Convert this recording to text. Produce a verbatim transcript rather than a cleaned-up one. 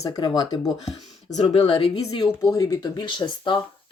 Закривати, бо зробила ревізію у погрібі, то більше ста.